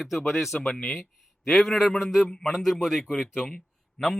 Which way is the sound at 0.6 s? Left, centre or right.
Left.